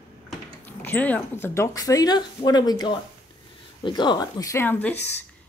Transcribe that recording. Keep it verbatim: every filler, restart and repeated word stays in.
Okay, up with the dog feeder. What have we got? We got, we found this.